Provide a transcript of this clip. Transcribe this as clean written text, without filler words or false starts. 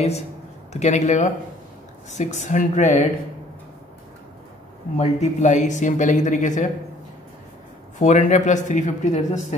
तो क्या निकलेगा, 600 मल्टीप्लाई सेम पहले की तरीके से 400 plus 350 that is.